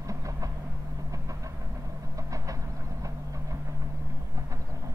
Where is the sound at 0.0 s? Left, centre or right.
Right.